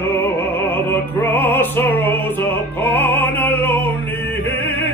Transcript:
No other cross arose upon a lonely hill.